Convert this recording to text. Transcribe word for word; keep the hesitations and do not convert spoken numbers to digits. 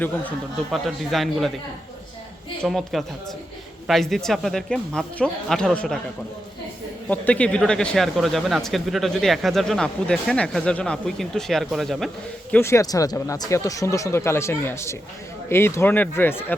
এরকম সুন্দর দোপাট্টার ডিজাইনগুলো দেখুন, চমৎকার থাকছে। প্রাইস দিচ্ছে আপনাদেরকে মাত্র আঠারোশো টাকা করে। প্রত্যেকেই ভিডিওটাকে শেয়ার করা যাবেন। আজকের ভিডিওটা যদি এক হাজার জন আপু দেখেন, এক হাজার জন আপুই কিন্তু শেয়ার করা যাবেন, কেউ শেয়ার ছাড়া যাবেন। আজকে এত সুন্দর সুন্দর কালেকশন নিয়ে আসছি, এই ধরনের ড্রেস।